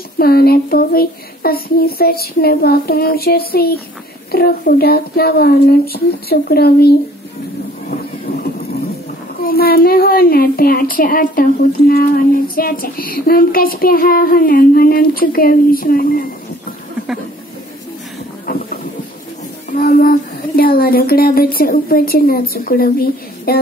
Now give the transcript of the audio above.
Má nepoví a sníse nebo to může si jich trochu dát na vánoční cukroví. Máme hodné práče a to chutná honem. Mamka spěchá honem, honem cukroví zvednout. Mama dala do krabice upečené cukroví.